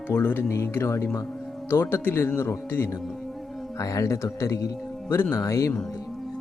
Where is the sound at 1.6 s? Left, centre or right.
Left.